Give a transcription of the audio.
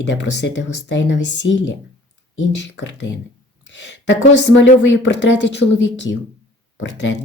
Іде просити гостей на весілля, інші картини. Також змальовує портрети чоловіків, портрет.